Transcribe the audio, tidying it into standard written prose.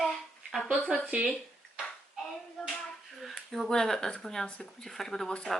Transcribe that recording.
A po co ci? I w ogóle zapomniałam sobie kupić farbę do włosów.